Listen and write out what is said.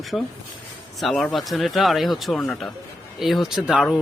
অংশ, সালোয়ার পাচ্ছেন এটা, আর এই হচ্ছে ওড়নাটা। এই হচ্ছে দারুণ।